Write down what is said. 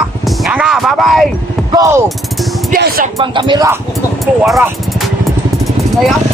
Nga nga, bye-bye. Go! Yes, pang kamera. Tuwara. Ngaya.